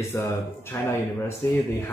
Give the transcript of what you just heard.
It's a China university. They